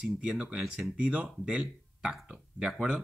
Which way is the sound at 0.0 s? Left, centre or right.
Centre.